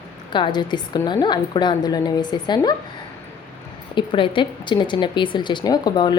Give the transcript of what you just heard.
కాజు తీసుకున్నాను, అవి కూడా అందులోనే వేసేసాను. ఇప్పుడైతే చిన్న చిన్న పీసులు చేసినవి ఒక బౌల్లో.